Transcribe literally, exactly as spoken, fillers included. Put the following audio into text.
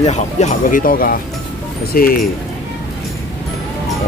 一盒一盒有幾多㗎？睇先。